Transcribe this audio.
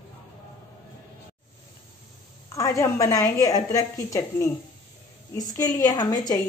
आज हम बनाएंगे अदरक की चटनी। इसके लिए हमें चाहिए।